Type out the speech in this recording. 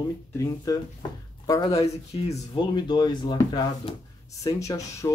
Volume 30. Paradise Kiss, volume 2, lacrado. Saintia Shō,